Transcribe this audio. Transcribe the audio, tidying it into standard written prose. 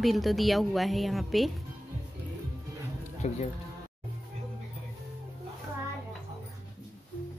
Bill तो दिया हुआ है यहाँ पे। रुक जाओ।